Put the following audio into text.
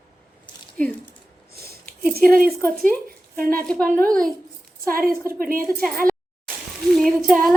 ఈ చీర తీసుకొచ్చి 2 అరటి పండ్లు సారీ తీసుకొచ్చి పెట్టి. నేనైతే చాలా.